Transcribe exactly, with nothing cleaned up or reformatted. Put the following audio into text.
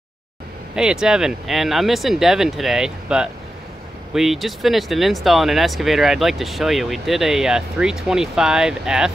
Hey, it's Evan, and I'm missing Devin today, but we just finished an install on an excavator I'd like to show you. We did a uh, three twenty-five F.